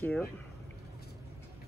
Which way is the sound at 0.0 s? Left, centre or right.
Centre.